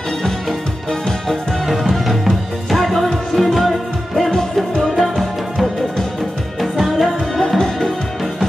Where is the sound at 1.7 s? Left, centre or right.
Centre.